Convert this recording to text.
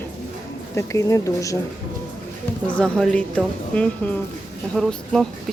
Такий не дуже взагалі-то. Угу. Грустно.